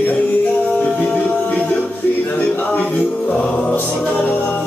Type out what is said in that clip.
Ng aking.